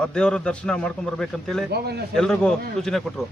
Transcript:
ದೇವರ ದರ್ಶನ ಮಾಡ್ಕೊಂಡ್ ಬರ್ಬೇಕಂತೇಳಿ ಎಲ್ರಿಗೂ ಸೂಚನೆ ಕೊಟ್ಟರು.